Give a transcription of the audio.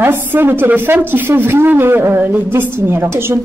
C'est le téléphone qui fait vriller les destinées. Alors, je